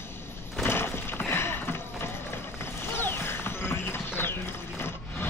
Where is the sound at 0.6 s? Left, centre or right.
Left.